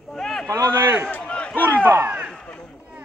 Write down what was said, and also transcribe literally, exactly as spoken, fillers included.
Spalony! Kurwa!